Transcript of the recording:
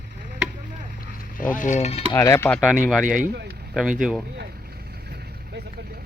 અબ અરે પાટાની વારી આવી, તમે જુઓ.